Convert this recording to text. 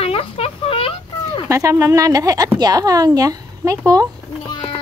Nó khác khác. Mà sao năm nay mẹ thấy ít dở hơn vậy? Mấy cuốn?